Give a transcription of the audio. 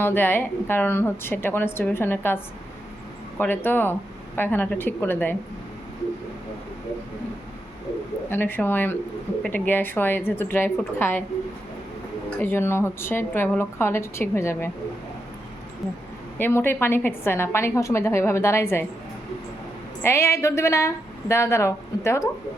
দেয়, কারণ হচ্ছে এটা কনস্টিপেশনের কাজ করে, তো পায়খানাটা ঠিক করে দেয়। অনেক সময় পেটে গ্যাস হয়, যেহেতু ড্রাই ফ্রুট খায়, এই জন্য হচ্ছে ট্রাইভলক খাওয়ালে এটা ঠিক হয়ে যাবে। এ মোটেই পানি খাইতে চায় না, পানি খাওয়ার সময় দেখো এভাবে দাঁড়াই যায়। এই এই দৌড় দেবে না, দাঁড়াও দাঁড়াও, দেখো তো।